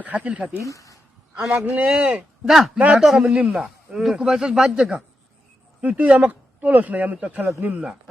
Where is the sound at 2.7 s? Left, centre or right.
Right.